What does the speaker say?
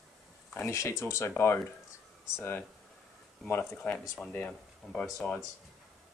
And this sheet's also bowed, so you might have to clamp this one down on both sides.